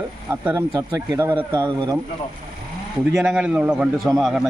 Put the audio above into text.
അത്തരം ചർച്ചയ്ക്കിടവരുത്താതെ വിധം പൊതുജനങ്ങളിൽ നിന്നുള്ള ഫണ്ട് സമാഹരണം.